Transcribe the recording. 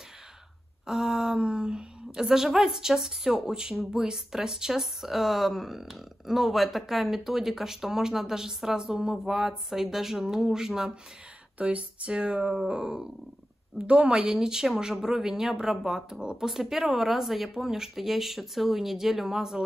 Заживает сейчас все очень быстро. Сейчас новая такая методика, что можно даже сразу умываться и даже нужно. То есть дома я ничем уже брови не обрабатывала. После первого раза я помню, что я еще целую неделю мазала.